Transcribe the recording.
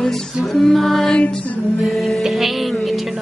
Dang, it turned.